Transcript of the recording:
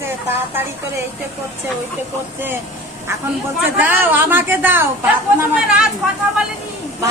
তাড়াতাড়ি করে এইটা করছে ওইটা করছে, এখন বলছে দাও আমাকে দাও, ভাত নামাচ্ছি। কথা বলেনি।